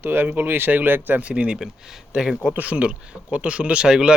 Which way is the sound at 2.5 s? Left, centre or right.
Right.